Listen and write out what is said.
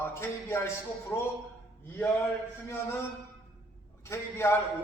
KBR 15%, 2열 후면은 KBR.